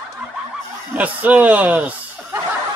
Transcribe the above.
Asus.